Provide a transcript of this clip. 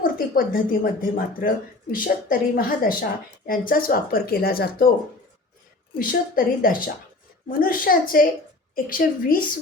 पद्धतीमध्ये मात्र विंशोत्तरी महादशा यांचाच वापर केला जातो. विंशोत्तरी दशा मनुष्याचे 120.